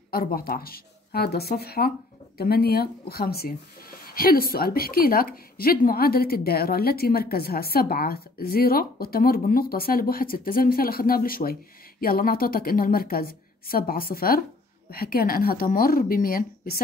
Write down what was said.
14. هذا صفحة 58. حلو السؤال، بحكي لك جد معادلة الدائرة التي مركزها 7 0 وتمر بالنقطة سالب 1 6، زي المثال أخذناه قبل شوي. يلا أنا أعطيتك إنه المركز 7 0 وحكينا إنها تمر بمين؟